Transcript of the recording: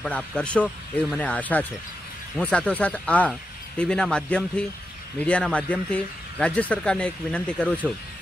પણ આપ કરશો એવી મને આશા છે. હું સાથોસાથ આ ટીવીના માધ્યમથી, મીડિયાના માધ્યમથી રાજ્ય સરકારને એક વિનંતી કરું છું.